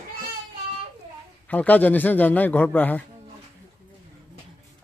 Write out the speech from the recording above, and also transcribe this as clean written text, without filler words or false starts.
Halka janise jana nai ghor pra aha.